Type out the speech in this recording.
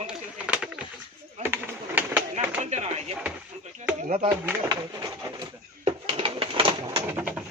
না, তার জিজ্ঞেস করো।